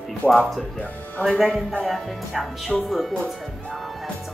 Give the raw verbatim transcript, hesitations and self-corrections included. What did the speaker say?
Before after 这样。我会再跟大家分享修复的过程，然后还有。